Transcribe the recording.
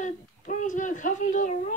Bro's gonna come to the.